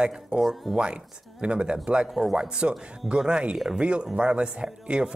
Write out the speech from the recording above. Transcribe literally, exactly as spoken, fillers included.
Or white. Remember that, black or white. So Gorai real wireless earphones.